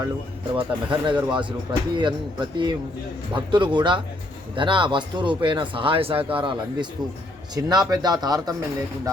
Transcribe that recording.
వాళ్ళు, తర్వాత మెహర్ నగర్ వాసులు, ప్రతి భక్తులు కూడా ధన వస్తు రూపేణ సహాయ సహకారాలు అందిస్తూ చిన్న పెద్ద తారతమ్యం లేకుండా.